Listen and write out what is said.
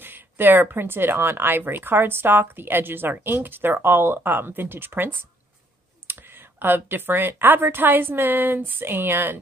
They're printed on ivory cardstock. The edges are inked. They're all vintage prints of different advertisements and